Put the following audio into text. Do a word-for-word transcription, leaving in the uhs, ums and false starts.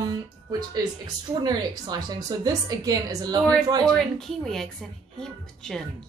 Which is extraordinarily exciting. So this again is a lovely dry or in, or gin. In Kiwi accent, hemp gin.